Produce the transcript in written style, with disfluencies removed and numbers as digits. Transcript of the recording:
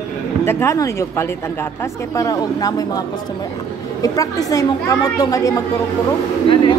Daghanon ninyo palit ang gatas kay para og namoy mga customer. I-practice na imong kamot do nga di magkurog-kurog.